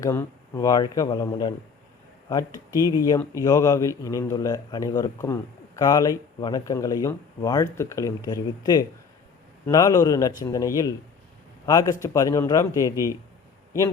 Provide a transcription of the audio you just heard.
வாழ்க வளமுடன். @TVM யோகாவில் இணைந்துள்ள அனைவருக்கும் காலை வணக்கங்களையும் வாழ்த்துக்களையும் தெரிவித்து நாளொரு நற்சிந்தனையில் ஆகஸ்ட் 11ஆம் தேதி.